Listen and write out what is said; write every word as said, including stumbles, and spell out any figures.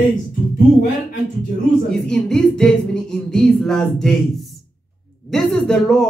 Days to do well unto Jerusalem. Is in these days, meaning in these last days. This is the Lord.